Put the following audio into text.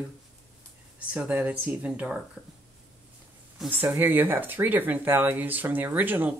So that it's even darker. And so here you have three different values from the original.